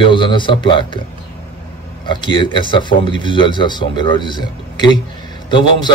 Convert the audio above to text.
Usando essa placa. Aqui, essa forma de visualização, melhor dizendo, ok? Então vamos